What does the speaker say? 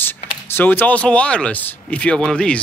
So it's also wireless if you have one of these.